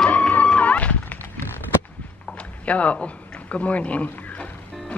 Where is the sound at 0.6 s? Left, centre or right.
Left.